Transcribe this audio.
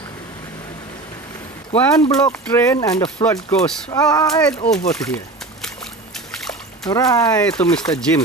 One block drain and the flood goes right over here. Right to Mr. Jim.